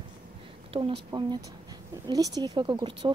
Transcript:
Кто у нас помнит? Листики как огурцов.